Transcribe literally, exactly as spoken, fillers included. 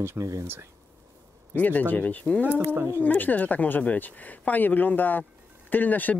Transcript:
Mniej więcej. jeden dziewięć. No, myślę, że tak może być. Fajnie wygląda. Tylne szyby.